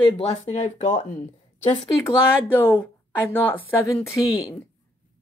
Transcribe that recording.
Blessing I've gotten. Just be glad though I'm not 17.